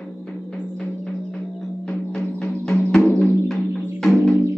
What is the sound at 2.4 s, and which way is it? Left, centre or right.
Music, centre.